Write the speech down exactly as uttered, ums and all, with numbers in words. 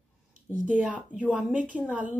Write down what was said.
They are, you are making her.